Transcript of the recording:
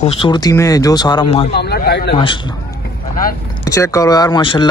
खूबसूरती में जो सारा माल माशाल्लाह चेक करो यार माशाल्लाह।